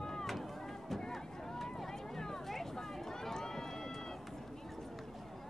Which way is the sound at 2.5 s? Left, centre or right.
Centre.